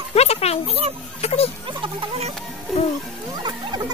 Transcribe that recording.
Mark sa France. Ako di.